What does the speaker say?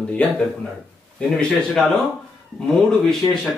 అని పేర్కొన్నాడు. ఎన్ని విశేషకాలు? 3 విశేషకాలు.